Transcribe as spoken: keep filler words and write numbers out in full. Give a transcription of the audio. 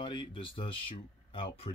This does shoot out pretty.